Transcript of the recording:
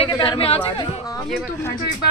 के पैर में आ जाएगा ये।